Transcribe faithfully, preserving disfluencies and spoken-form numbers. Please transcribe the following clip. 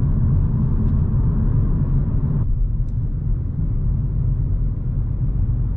(no speech)